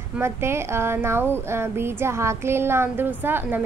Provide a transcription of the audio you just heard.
ಮತ್ತು ನಾವು ಬೀಜ ಹಾಕಲಿಲ್ಲ ಅಂದರೂ ಸಹ ನಮಗೆ.